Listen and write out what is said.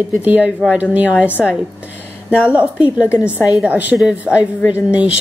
With the override on the ISO. Now a lot of people are going to say that I should have overridden the